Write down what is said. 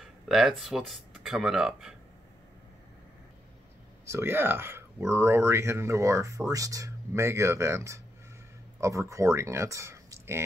That's what's coming up. So yeah, we're already heading to our first mega event of recording it.